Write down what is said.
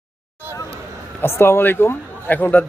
আসসালামু আলাইকুম। এখন রাত